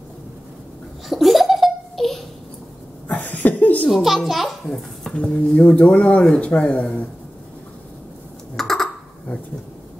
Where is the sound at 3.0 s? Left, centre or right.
Left.